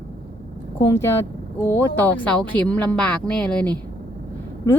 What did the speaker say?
คงจะโอ้ตอกเสาเข็มลำบากแน่เลยนี่ หรือ